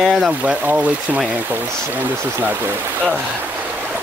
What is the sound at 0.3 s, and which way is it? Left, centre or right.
Speech, centre.